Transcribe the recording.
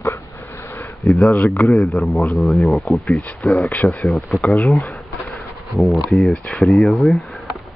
И даже грейдер можно на него купить. Так, сейчас я вот покажу. Вот есть фрезы.